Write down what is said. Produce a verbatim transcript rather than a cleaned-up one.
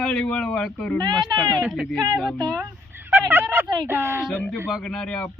वळवळ करून नाही नाही मस्तकातली देत काय जाऊन. होतं, काय गरज आहे का? समजे बघणारे.